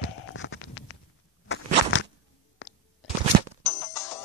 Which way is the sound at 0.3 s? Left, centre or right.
Left.